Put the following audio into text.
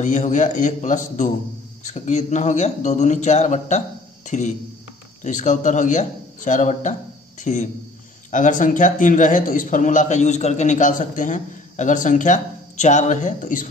ये हो गया 1 प्लस 2, इसका कितना हो गया 2 दूनी 4 बट्टा 3, तो इसका उत्तर हो गया 4/3। अगर संख्या 3 रहे तो इस फार्मूला का यूज करके निकाल सकते हैं, अगर संख्या 4 रहे तो इस।